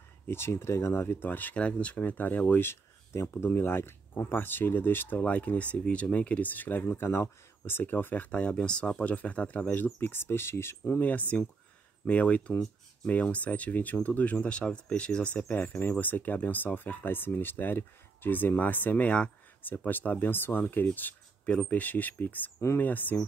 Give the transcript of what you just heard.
E te entregando a vitória. Escreve nos comentários, é hoje, tempo do milagre. Compartilha, deixa teu like nesse vídeo, amém, querido? Se inscreve no canal. Você quer ofertar e abençoar, pode ofertar através do Pix PX 165 681 617 21, tudo junto, a chave do PX ao CPF, amém? Você quer abençoar, ofertar esse ministério, dizimar, semear, você pode estar abençoando, queridos, pelo PX Pix 165.